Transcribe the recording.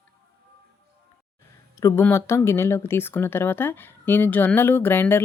రుబ్బు మొత్తం గిన్నెలోకి తీసుకున్న తర్వాత నేను జొన్నలు గ్రైండర్.